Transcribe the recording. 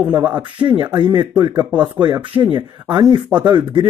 Общения, а имеют только плотское общение, они впадают в грех.